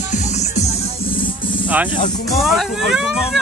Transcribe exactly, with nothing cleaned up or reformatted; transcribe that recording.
Аня? Акума, аку, акума.